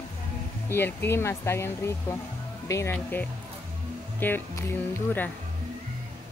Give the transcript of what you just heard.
Y el clima está bien rico. Miren qué lindura.